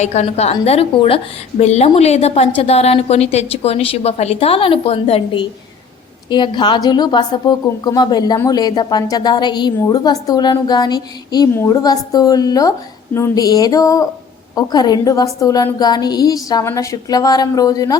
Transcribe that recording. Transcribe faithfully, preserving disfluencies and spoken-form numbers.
కనుక అందరూ కూడా బెల్లము లేదా పంచదారను కొని తెచ్చుకొని శుభ ఫలితాలను పొందండి. ఇక గాజులు, పసుపు, కుంకుమ, బెల్లము లేదా పంచదార ఈ మూడు వస్తువులను కానీ, ఈ మూడు వస్తువుల్లో నుండి ఏదో ఒక రెండు వస్తువులను కానీ ఈ శ్రవణ శుక్రవారం రోజున.